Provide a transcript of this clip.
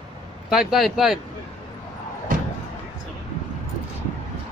طيب طيب طيب.